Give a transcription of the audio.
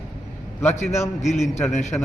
Platinum Gill international.